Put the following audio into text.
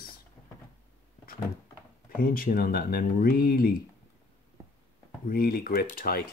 Try and pinch in on that and then really, really grip tight.